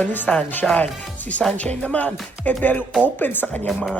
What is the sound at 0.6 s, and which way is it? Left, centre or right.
Speech, centre.